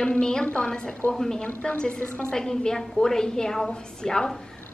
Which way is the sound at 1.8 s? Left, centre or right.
Left.